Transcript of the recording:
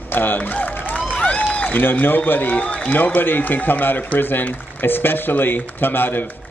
Nobody can come out of prison, especially come out of